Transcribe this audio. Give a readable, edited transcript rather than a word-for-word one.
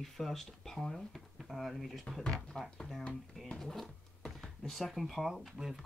First pile, let me just put that back down in order. The second pile, we've